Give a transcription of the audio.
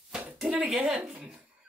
I did it again!